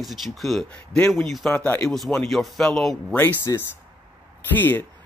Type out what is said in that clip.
That you could. Then when you found out it was one of your fellow racist kid.